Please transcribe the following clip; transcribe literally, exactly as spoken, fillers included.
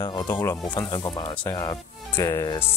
我都好耐冇分享過馬來西亞嘅。